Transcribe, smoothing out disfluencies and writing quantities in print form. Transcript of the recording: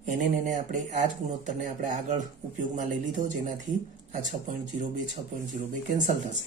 એને આપણે આ જ ગુણોત્તરને આપણે આગળ ઉપયોગમાં લઈ લીધો, જેનાથી આ 6.02 6.02 કેન્સલ થશે.